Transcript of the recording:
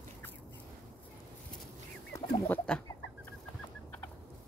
먹었다.